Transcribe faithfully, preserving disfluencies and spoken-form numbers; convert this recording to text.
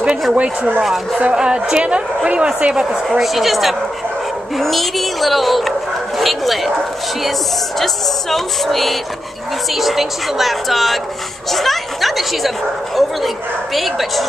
Been here way too long. So, uh, Jana, what do you want to say about this great little She's just dog? A meaty little piglet. She is just so sweet. You can see she thinks she's a lap dog. She's not, not that she's a overly big, but she's